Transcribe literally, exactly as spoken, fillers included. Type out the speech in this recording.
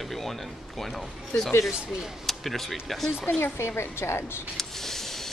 Everyone and going home. So it's bittersweet. Bittersweet, yes. Who's been your favorite judge?